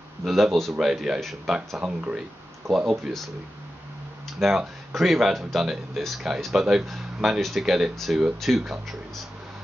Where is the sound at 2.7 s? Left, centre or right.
Centre.